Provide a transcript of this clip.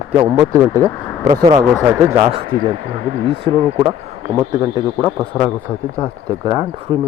9 ಗಂಟೆಗೆ ಪ್ರಸಾರ ಆಗೋ ಸಾಧ್ಯತೆ ಜಾಸ್ತಿ ಇದೆ ಅಂತ ಹೇಳ್ಬೋದು. ಈ ಸಲವೂ ಕೂಡ 9 ಗಂಟೆಗೆ ಕೂಡ ಪ್ರಸಾರ ಆಗೋ ಸಾಧ್ಯತೆ ಜಾಸ್ತಿ ಇದೆ. Grand premier.